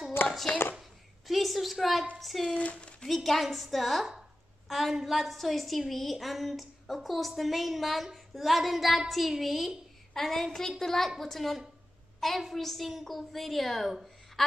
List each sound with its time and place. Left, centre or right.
1.2 s a woman's voice: centre
2.5 s speech: left
3.3 s a woman's voice: centre